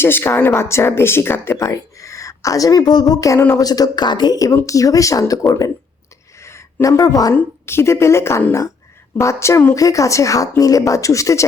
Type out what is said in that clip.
বিশেষ কারণে বাচ্চারা বেশি কাঁদতে পারে। আজ আমি বলবো কেন নবজাতক কাঁদে এবং কিভাবে শান্ত করবেন। নাম্বার 1, খিদে পেলে কান্না। বাচ্চার মুখের কাছে হাত নিলে বা চুষতে।